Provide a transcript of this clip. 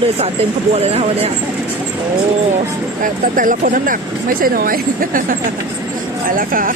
โดยสารเต็มขบวนเลยนะคะวันนี้ โอ้ แต่ละคนน้ำหนักไม่ใช่น้อย ไปแล้วค่ะ